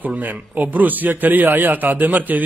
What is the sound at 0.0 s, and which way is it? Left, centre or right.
A man's voice, right.